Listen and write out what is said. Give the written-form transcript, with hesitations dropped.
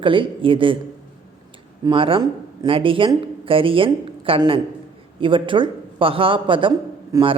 எது? மரம், நடிகன், கரியன், கண்ணன். இவற்றுள் பகாப்பதம் மரம்.